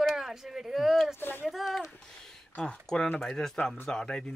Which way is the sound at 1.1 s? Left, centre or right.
Left.